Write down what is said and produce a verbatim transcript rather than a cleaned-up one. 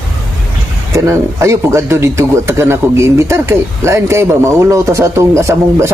Kanang ayo pug adto didto ta ka nako giimbitar kay lain kay ba maulaw ta sa atong sa among.